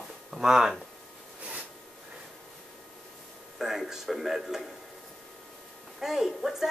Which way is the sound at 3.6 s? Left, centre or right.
Centre.